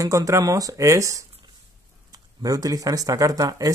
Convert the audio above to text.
Encontramos es, voy a utilizar esta carta, es